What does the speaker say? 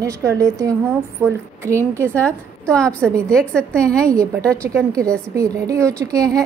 कर लेती हूँ फुल क्रीम के साथ। तो आप सभी देख सकते हैं ये बटर चिकन की रेसिपी रेडी हो चुकी है।